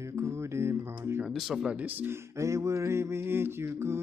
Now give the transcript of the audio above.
Chukwu dị mma. You can do stuff like this. Enwere m Chukwu.